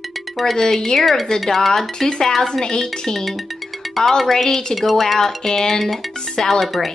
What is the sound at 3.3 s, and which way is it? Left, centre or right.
Music, centre.